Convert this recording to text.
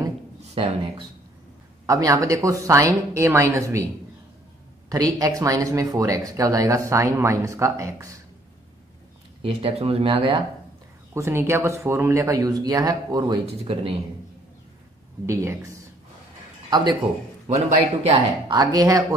7x। अब यहाँ पे देखो sine A minus B, 3x minus में 4x क्या हो जाएगा, साइन माइनस का x। ये स्टेप समझ में आ गया, कुछ नहीं किया, बस फॉर्मूले का यूज किया है और वही चीज करनी है, dx। अब देखो 1/2 क्या है, आगे है।